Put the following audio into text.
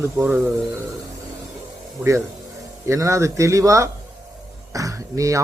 போகிறது முடியாது. என்னன்னா அது தெளிவாக நீ.